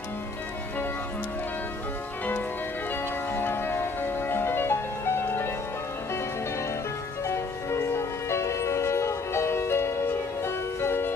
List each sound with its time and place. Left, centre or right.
3.3 s music: left
7.2 s music: left